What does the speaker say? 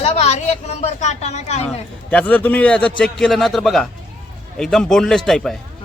भारी, एक नंबर, काटा ना काय नाही. त्याचं जर तुम्ही याचं चेक केलं ना, तर बघा, एकदम बोनलेस टाईप आहे.